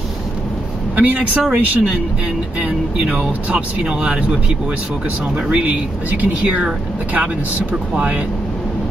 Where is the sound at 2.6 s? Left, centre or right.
Right.